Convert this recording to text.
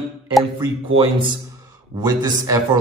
And free coins with this FR.